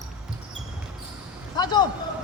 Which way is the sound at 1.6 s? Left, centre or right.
Centre.